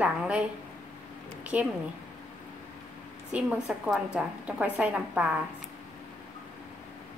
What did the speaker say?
หลังเลย เค็มนี่ ซิมเบิ่งซะก่อนจ้ะ จั่งค่อยใส่น้ำปลา